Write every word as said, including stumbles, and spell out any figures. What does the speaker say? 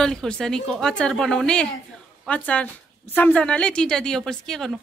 डल्ले खुर्सानीको अचार बनाउने, अचार सम्झनाले तिनवटा दिएपछि के गर्नु?